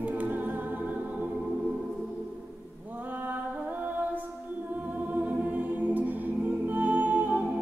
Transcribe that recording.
Was blind,